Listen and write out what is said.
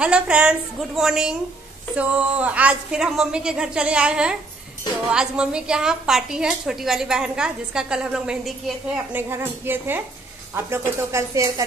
Hello friends, good morning. So आज फिर हम मम्मी के घर चले आए हैं। तो आज मम्मी के यहाँ पार्टी है छोटी वाली बहन का, जिसका कल हम लोग मेहंदी किए थे, अपने घर हम किए थे। आप लोग को तो कल शेयर कर।